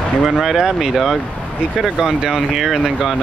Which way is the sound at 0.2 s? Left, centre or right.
Centre.